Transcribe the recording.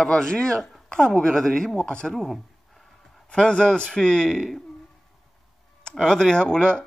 الرجيع قاموا بغدرهم وقتلوهم. فنزلت في غدر هؤلاء.